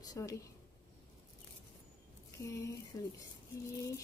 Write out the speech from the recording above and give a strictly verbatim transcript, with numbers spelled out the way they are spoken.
Sorry. Okay, so you see.